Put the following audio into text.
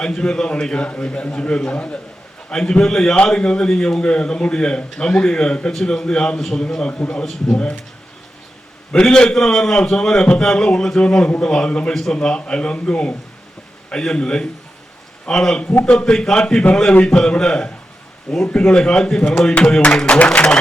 5 பேர் தான் நினைக்கிறேன். 5 பேர் தான். 5 பேர்ல யாருங்கிறத நீங்க உங்க நம்முடைய கட்சியில இருந்து யாருன்னு சொல்லுங்க, நான் கூட அழைச்சிட்டு போறேன். வெளியில எத்தனை பேர் நான் சொன்ன மாதிரி 10,000 1 லட்சம் பேர் கூட்டலாம், அது நம்ம இஷ்டம் தான், அதுல ஒன்றும் ஐயம் இல்லை. ஆனால் கூட்டத்தை காட்டி பெறலை வைப்பதை விட ஓட்டுகளை காட்டி பெறலை வைப்பதை உங்களுடைய நோக்கமாக.